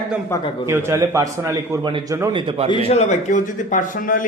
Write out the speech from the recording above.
একদম পাকা গরু। কেউ চাইলে পার্সোনালি কোরবানির জন্য নিতে পারবে। ইনশাআল্লাহ ভাই, কেউ যদি পার্সোনালি।